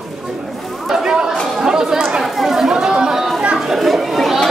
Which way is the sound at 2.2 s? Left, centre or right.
Centre.